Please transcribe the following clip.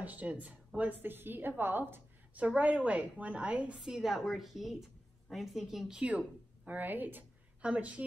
Questions. What's the heat evolved? So right away, when I see that word heat, I'm thinking Q, all right? How much heat?